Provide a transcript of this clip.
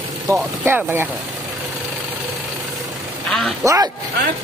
Tok tekang tengah. Ah. Woi.